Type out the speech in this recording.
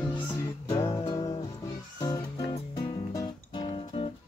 Cidade, sim.